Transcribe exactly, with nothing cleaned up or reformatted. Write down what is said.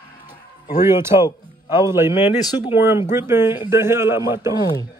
Real talk. I was like, man, this superworm gripping the hell out my thumb.